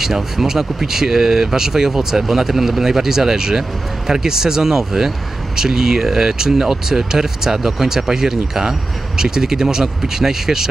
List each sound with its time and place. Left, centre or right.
0.0 s speech: centre